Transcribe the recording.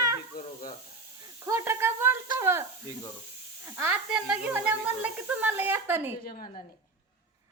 ही करू का? खोटं का बोलता व? ही करू. आत्यांना घेऊन या म्हणलं की तुम्हाला येतानी. तुझ्या मनाने.